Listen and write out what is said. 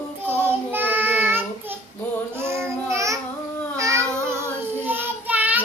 কমল বন মাঝে।